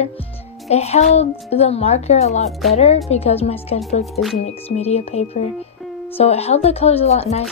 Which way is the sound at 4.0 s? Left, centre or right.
Centre.